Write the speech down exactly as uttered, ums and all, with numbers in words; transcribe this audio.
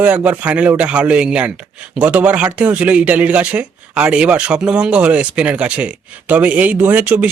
একবার ফাইনালে উঠে হারলো ইংল্যান্ড। গতবার হারতে হয়েছিল ইটালির কাছে, আর এবার স্বপ্নভঙ্গ হলো স্পেনের কাছে। তবে এই দু।